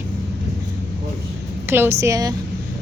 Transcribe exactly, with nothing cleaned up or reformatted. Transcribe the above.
Close. Close, yeah.